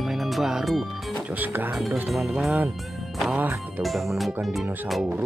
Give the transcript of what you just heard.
Mainan baru, jos gandos teman-teman. Ah, kita udah menemukan dinosaurus.